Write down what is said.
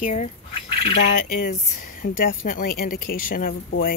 Here, that is definitely indication of a boy.